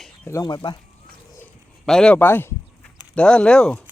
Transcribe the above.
ลงไปไป ไปเร็วไป เดินเร็ว